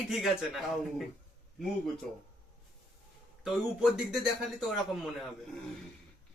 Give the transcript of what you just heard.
ঠিক আছে না? মুখ উঁচু। তো ওই উপর দিক দিয়ে দেখালে তো ওরকম মনে হবে।